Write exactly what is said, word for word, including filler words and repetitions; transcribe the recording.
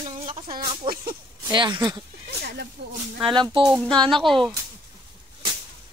Nang lakas na apoy. Kaya, Alam po na. Alam po, na ko.